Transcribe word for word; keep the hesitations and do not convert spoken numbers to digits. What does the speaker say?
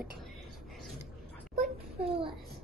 But for us.